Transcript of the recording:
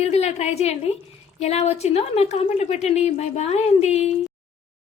మీరు ఇలా ట్రై చేయండి. ఎలా వచ్చిందో నాకు కామెంట్లో పెట్టండి. బాయ్ బాయ్ అండి.